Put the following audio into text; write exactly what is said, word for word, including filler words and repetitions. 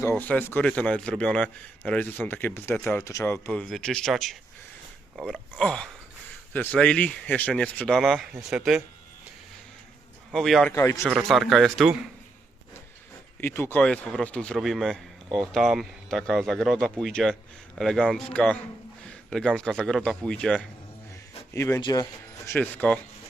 O, to jest koryto nawet zrobione. Na razie to są takie bzdety, ale to trzeba wyczyszczać. Dobra, o! To jest Leili, jeszcze nie sprzedana, niestety. Owijarka i przewracarka jest tu. I tu kojec po prostu zrobimy. O, tam taka zagroda pójdzie, elegancka. Elegancka zagroda pójdzie. I będzie wszystko.